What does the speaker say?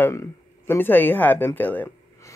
Let me tell you how I've been feeling.